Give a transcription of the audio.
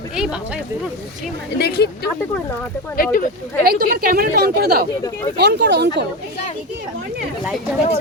এই বাবা, পুরো ঢুকে। দেখি, হাতে করে না, হাতে করে। একটু এই তোমার ক্যামেরাটা অন করে দাও, অন করো, অন করো।